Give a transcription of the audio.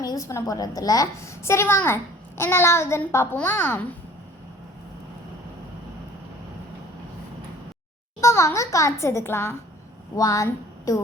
Use பண்ண போகிறதில்ல. சரி வாங்க, என்னெல்லாம் ஆகுதுன்னு பார்ப்போமா? இப்போ வாங்க கார்ட்ஸ் எடுக்கலாம். 1 2.